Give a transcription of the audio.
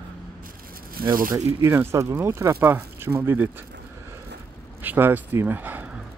Evo ga, idem sad unutra pa ćemo vidjeti šta je s time.